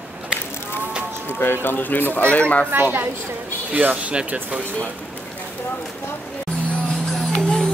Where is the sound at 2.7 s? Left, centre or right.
Right.